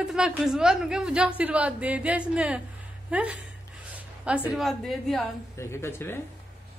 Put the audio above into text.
इतना खुश हुआ, मुझे आशीर्वाद दे दिया इसने, हैं? आशीर्वाद दे दिया। देखे कछुए।